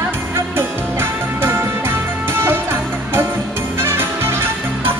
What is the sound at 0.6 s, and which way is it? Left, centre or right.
Music, right.